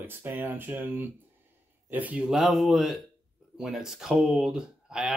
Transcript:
Expansion. If you level it when it's cold, I